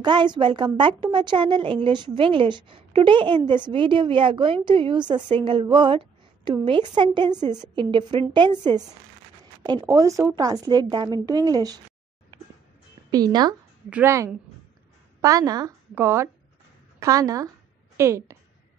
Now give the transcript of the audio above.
Guys, welcome back to my channel English Vinglish. Today in this video we are going to use a single word to make sentences in different tenses and also translate them into English. Pina, drank. Pana, got. Khana, ate.